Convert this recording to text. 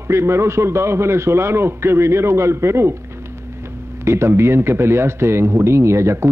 Primeros soldados venezolanos que vinieron al Perú. Y también que peleaste en Junín y Ayacucho.